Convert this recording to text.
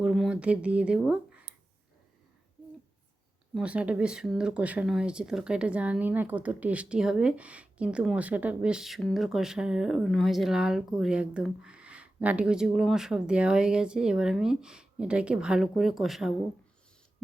ওর মধ্যে দিয়ে দেবো। মশলাটা বেশ সুন্দর কষানো হয়েছে। তরকারিটা জানি না কত টেস্টি হবে, কিন্তু মশলাটা বেশ সুন্দর কষানো হয়েছে, লাল করে একদম। গাঁটি কচুগুলো আমার সব দেওয়া হয়ে গেছে। এবার আমি এটাকে ভালো করে কষাবো।